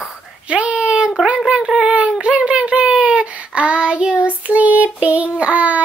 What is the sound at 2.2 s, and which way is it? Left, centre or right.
Child singing, centre.